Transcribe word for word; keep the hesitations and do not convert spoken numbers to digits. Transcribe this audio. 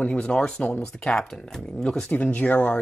When he was at Arsenal and was the captain. I mean, you look at Steven Gerrard.